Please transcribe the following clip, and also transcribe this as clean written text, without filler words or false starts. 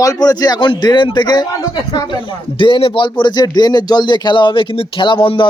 বল পড়েছে এখন ড্রেন থেকে, ড্রেনে বল পড়েছে, ড্রেনের জল দিয়ে খেলা হবে, কিন্তু খেলা বন্ধ।